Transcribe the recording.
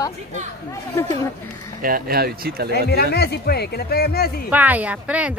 Esa bichita le va a tirar. Mira Messi, pues, que le pegue Messi. Vaya, prenda.